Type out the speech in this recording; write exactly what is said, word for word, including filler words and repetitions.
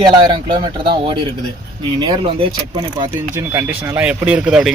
ஏழாயிரம் கிலோமீட்டர் தான் ஓடி இருக்குது. நீங்கள் நேரில் வந்து செக் பண்ணி பார்த்து இன்ஜின் கண்டிஷன் எல்லாம் எப்படி இருக்குது. அப்படி.